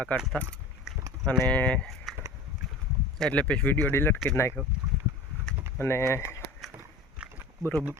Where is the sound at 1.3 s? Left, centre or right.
Left.